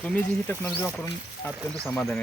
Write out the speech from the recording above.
तुम्ही जी ही टेक्नॉलॉजी वापरून अत्यंत समाधानी.